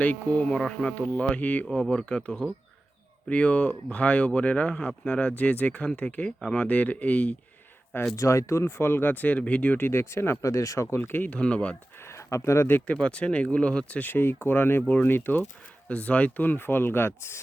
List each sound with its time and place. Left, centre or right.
0.0 s speech: left
0.9 s speech: left
1.8 s speech: centre; by 6.3 s left
6.4 s speech: centre
6.7 s speech: left
8.1 s speech: left
9.8 s speech: left
10.4 s speech: left
10.8 s speech: left
11.2 s speech: centre
11.9 s a sound: left
12.9 s speech: centre
14.1 s speech: left
15.9 s speech: left